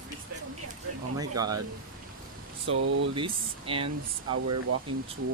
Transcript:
Oh my God. So this ends our walking tour.